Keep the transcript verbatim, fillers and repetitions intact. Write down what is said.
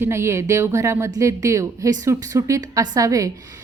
नाही आहे. देवघरामधले देव हे सुटसुटीत असावे.